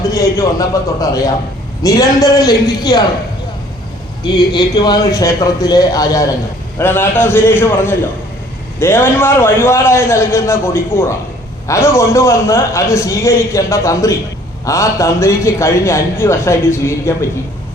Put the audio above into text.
തന്ത്രിയായിട്ട് വന്നപ്പോൾ തൊട്ടറിയാം, നിരന്തരം ലംഘിക്കുകയാണ് ഈ ഏറ്റുമാനൂർ ക്ഷേത്രത്തിലെ ആചാരങ്ങൾ. ഇവിടെ നാട്ടാ സുരേഷ് പറഞ്ഞല്ലോ, ദേവന്മാർ വഴിപാടായി നൽകുന്ന കൊടിക്കൂറ അത് കൊണ്ടുവന്ന് അത് സ്വീകരിക്കേണ്ട തന്ത്രി, ആ തന്ത്രിക്ക് കഴിഞ്ഞ 5 വർഷമായിട്ട് സ്വീകരിക്കാൻ പറ്റി.